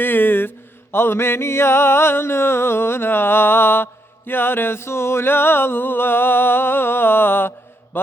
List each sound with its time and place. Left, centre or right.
0.0 s mantra: left
4.3 s music: left